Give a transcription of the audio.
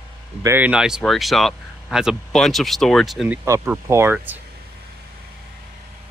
Very nice workshop. Has a bunch of storage in the upper part.